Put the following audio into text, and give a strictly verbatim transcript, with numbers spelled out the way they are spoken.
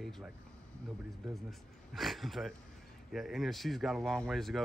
Like nobody's business. But yeah, and you know, she's got a long ways to go.